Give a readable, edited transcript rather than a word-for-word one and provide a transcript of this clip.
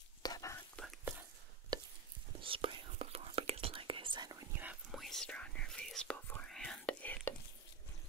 To have had put that spray on before because, like I said, when you have moisture on your face beforehand, it